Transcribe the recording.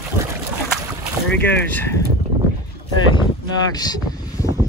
There he goes. Hey, Knox.